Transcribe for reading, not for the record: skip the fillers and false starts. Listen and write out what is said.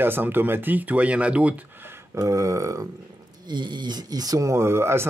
Asymptomatiques. Tu vois, il y en a d'autres, ils sont asymptomatiques.